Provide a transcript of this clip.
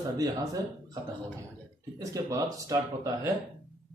सर्दी यहाँ से ख़त्म हो गया। ठीक, इसके बाद स्टार्ट होता है।